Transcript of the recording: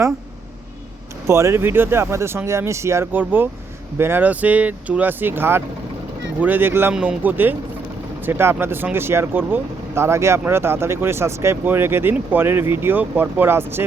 পরের ভিডিওতে আপনাদের সঙ্গে আমি শেয়ার করব বেনারসে 84 ঘাট ঘুরে দেখলাম নৌকোতে, সেটা আপনাদের সঙ্গে শেয়ার করব। তার আগে আপনারা তাড়াতাড়ি করে সাবস্ক্রাইব করে রেখে দিন, পরের ভিডিও পরপর আসছে।